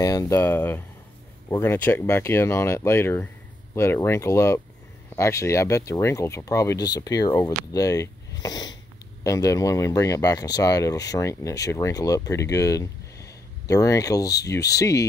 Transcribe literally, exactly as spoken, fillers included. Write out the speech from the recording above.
And uh, we're gonna check back in on it later, let it wrinkle up. Actually, I bet the wrinkles will probably disappear over the day. And then when we bring it back inside, it'll shrink and it should wrinkle up pretty good. The wrinkles you see